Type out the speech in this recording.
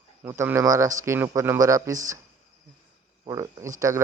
હું તમને મારા સ્ક્રીન ઉપર નંબર આપીશ. ઇન્સ્ટાગ્રામ.